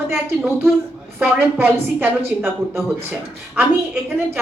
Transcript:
আমাদের একটি নতুন ফরেন পলিসি কেন চিন্তা করতে হচ্ছে? আমি এখানে।